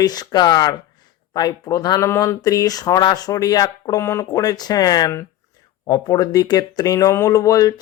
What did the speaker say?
পরিষ্কার। তাই প্রধানমন্ত্রী সরাসরি আক্রমণ করেছেন। অপরদিকে তৃণমূল বলছে।